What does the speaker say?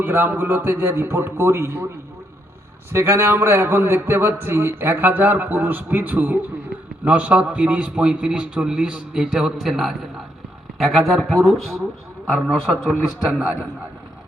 গ্রামগুলোতে যে রিপোর্ট করি, সেখানে আমরা এখন দেখতে পাচ্ছি 1000 পুরুষ পিছু 930, 35, 40 এইটা হচ্ছে নারী। 1000 পুরুষ আর 940টা নারী।